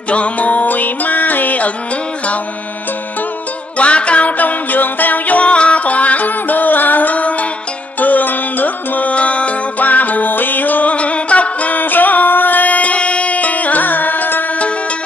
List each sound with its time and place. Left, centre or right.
0.1 s music: left
3.7 s music: left